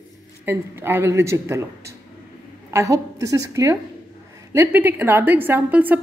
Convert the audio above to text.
And I will reject the lot. I hope this is clear. Let me take another example.